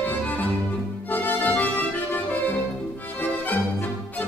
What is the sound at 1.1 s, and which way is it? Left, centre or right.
Music, left.